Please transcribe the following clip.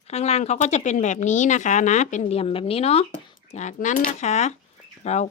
ข้างล่างเขาก็จะเป็นแบบนี้นะคะนะ เป็นเหลี่ยมแบบนี้เนาะ จากนั้นนะคะ เรา